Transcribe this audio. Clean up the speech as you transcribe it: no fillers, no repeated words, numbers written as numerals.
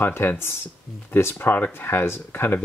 Contents. This product has kind of